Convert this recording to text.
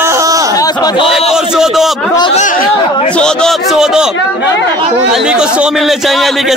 एक और 100 दो, 100 दो, 100 दो। अली को 100 मिलने चाहिए अली के।